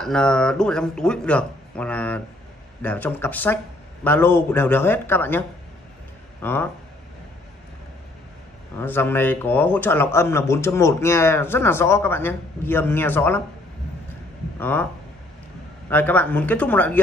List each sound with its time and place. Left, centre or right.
0.0 s speech: centre
6.4 s speech: centre
8.7 s speech: centre
14.6 s speech: centre
15.9 s speech: centre